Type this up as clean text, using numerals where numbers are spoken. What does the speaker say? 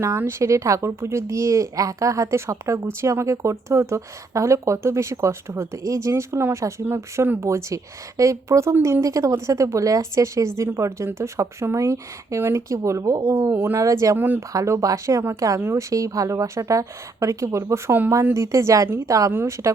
স্নান সেরে ঠাকুর পুজো দিয়ে একা হাতে সবটা গুছিয়ে আমাকে করতে হতো, তাহলে কত বেশি কষ্ট হতো। এই জিনিসগুলো আমার শাশুড়ি মা ভীষণ বোঝে। এই প্রথম দিন থেকে তোমাদের সাথে বলে আসছে, আর শেষ দিন পর্যন্ত সবসময়ই মানে কি বলবো, ওনারা যেমন ভালোবাসে আমাকে, আমিও সেই ভালোবাসাটা মানে কি বলবো সম্মান দিতে জানি, তা আমিও সেটা।